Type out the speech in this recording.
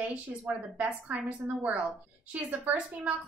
She is one of the best climbers in the world. She is the first female